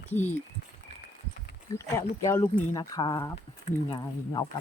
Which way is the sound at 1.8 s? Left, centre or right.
Centre.